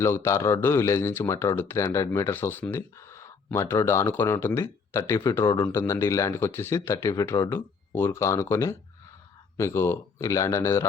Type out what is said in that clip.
Tar road, village నుంచి మట్టి road 300 metres వస్తుంది. మట్టి రోడ్డు ఆనుకొని ఉంటుంది. 30 ఫీట్ రోడ్డు ఉంటుందండి. ఈ ల్యాండ్కి వచ్చేసి 30 ఫీట్ రోడ్డు ఊరికి ఆనుకొని మీకు ఈ ల్యాండ్ అనేది.